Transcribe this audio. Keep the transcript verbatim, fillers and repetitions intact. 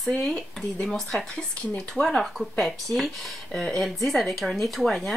C'est des démonstratrices qui nettoient leur coupe-papier. Euh, elles disent avec un nettoyant.